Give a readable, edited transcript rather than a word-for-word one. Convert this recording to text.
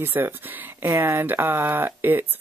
Adhesive, and it's